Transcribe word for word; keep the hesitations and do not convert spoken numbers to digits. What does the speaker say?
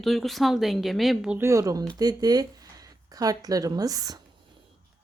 Duygusal dengemi buluyorum dedi kartlarımız.